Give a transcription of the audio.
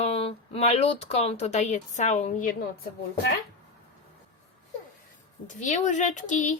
Malutką to daję całą jedną cebulkę. 2 łyżeczki.